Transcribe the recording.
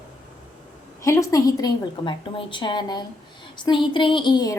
Hello ಸ್ನೇಹಿತರೆ, welcome back to my channel. ಸ್ನೇಹಿತರೆ, ಈ